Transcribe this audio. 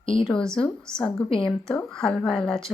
ఈరోజు సగ్గుబియ్యంతో హల్వా ఎలా